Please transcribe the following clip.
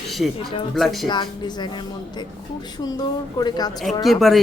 Sheet, এটা হচ্ছে black sheet, black ডিজাইনের মধ্যে খুব সুন্দর করে কাজ করা, একেবারে।